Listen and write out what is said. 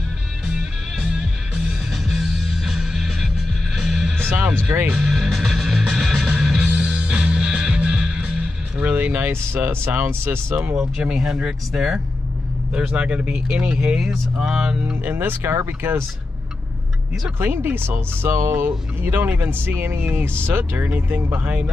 Sounds great. Really nice sound system, little Jimi Hendrix there. There's not going to be any haze on in this car because these are clean diesels, so you don't even see any soot or anything behind.